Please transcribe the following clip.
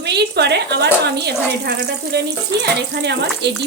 Minute পরে আবারও আমি এখানে ঢাকাটা তুলে নিচ্ছি। আর এখানে আমার এই